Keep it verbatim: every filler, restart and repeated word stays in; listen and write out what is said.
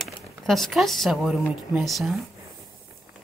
Θα σκάσεις, αγόρι μου, εκεί μέσα.